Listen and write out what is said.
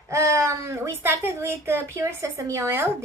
We started with pure sesame oil.